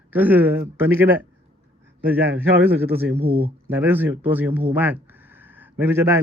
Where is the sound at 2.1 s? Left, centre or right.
Right.